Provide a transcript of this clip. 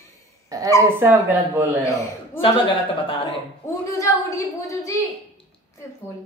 अरे सब गलत बोल रहे हो, सब गलत बता रहे हैं। ऊँट ऊंचा ऊँट की पूंछ ऊंची।